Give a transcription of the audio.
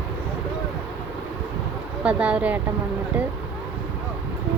അപ്പോൾ അതാ ഒരു ഏട്ടൻ വന്നിട്ട്.